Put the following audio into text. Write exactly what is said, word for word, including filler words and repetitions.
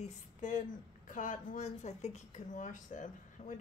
These thin cotton ones, I think you can wash them. I wonder.